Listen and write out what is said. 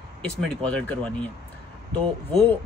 इसमें डिपॉजिट करवानी है। तो वो।